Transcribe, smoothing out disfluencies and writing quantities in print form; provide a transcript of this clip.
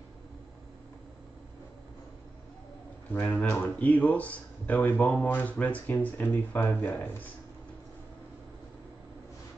Right on that one. Eagles, LA Baltimore's, Redskins, MB5 guys.